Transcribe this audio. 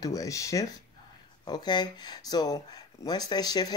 Through a shift. Okay, so once that shift